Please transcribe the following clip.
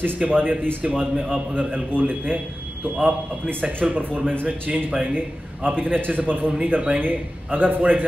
25 के बाद या 30 के बाद में आप अगर अल्कोहल लेते हैं तो आप अपनी सेक्सुअल परफॉर्मेंस में चेंज पाएंगे, आप इतने अच्छे से परफॉर्म नहीं कर पाएंगे। अगर फॉर एग्जाम्पल।